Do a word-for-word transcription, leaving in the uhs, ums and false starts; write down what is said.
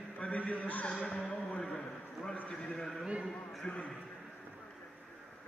Победила Шалимова Ольга, Уральский федеральный округ, Тюмень.